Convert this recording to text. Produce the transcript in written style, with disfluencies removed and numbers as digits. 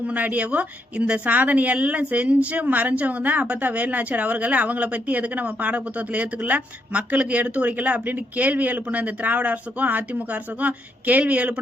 முன்னாடியேவும் இந்த சாதனையெல்லாம் செஞ்சு மறைஞ்சவங்க தான் அப்பத்தா வேலுநாச்சியார் அவர்கள். அவங்கள பத்தி எதுக்கு நம்ம பாட புத்தகத்துல ஏத்துக்கல, மக்களுக்கு எடுத்து உரைக்கல அப்படின்னு கேள்வி எழுப்பணும். இந்த திராவிட அரசுக்கும் அதிமுக அரசுக்கும் கேள்வி எழுப்பணும்.